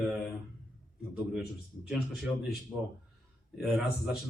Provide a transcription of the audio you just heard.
No, dobry wieczór wszystkim. Ciężko się odnieść, bo raz zaczynam.